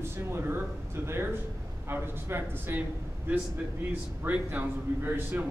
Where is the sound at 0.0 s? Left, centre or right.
Right.